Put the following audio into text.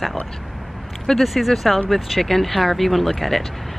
Salad. Or the Caesar salad with chicken, however you want to look at it.